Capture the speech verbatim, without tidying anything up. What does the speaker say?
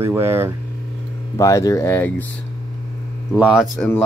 Everywhere buy their eggs. Lots and lots.